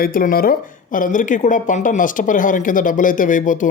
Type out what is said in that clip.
రైతులు ఉన్నారో వారందరికీ కూడా పంట నష్టపరిహారం కింద డబ్బులు అయితే వేయబోతూ.